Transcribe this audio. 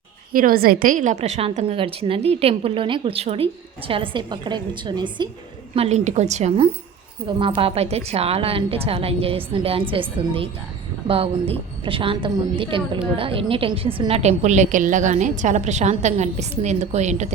ఈరోజు అయితే ఇలా ప్రశాంతంగా గడిచిందండి. ఈ టెంపుల్లోనే కూర్చొని చాలాసేపు అక్కడే కూర్చొనేసి మళ్ళీ ఇంటికి వచ్చాము. ఇంకా మా పాప అయితే చాలా అంటే చాలా ఎంజాయ్ చేస్తుంది, డ్యాన్స్ చేస్తుంది, బాగుంది, ప్రశాంతంగా ఉంది టెంపుల్ కూడా. ఎన్ని టెన్షన్స్ ఉన్నా టెంపుల్లోకి వెళ్ళగానే చాలా ప్రశాంతంగా అనిపిస్తుంది, ఎందుకో ఏంటో.